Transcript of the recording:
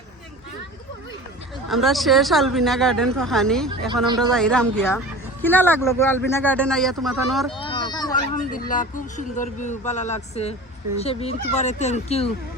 আমরা শেষ আলবিনা গার্ডেন ফাঁকানি, এখন আমরা যাইরাম গিয়া। কিলা লাগলো গো আলবিনা গার্ডেন আইয়া তোমার? আলহামদুলিল্লাহ, খুব সুন্দর ভিউ, ভালো লাগছে। সেবিন তোমারে thank you.